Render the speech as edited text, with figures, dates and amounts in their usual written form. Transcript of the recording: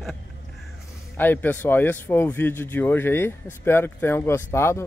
Aí, pessoal, esse foi o vídeo de hoje aí. Espero que tenham gostado.